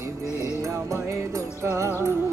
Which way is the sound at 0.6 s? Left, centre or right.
Right.